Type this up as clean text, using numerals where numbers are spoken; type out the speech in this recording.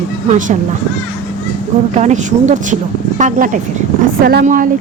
মাশাআল্লাহ, গরুটা অনেক সুন্দর ছিল, পাগলা টাইপের। আসসালামু আলাইকুম।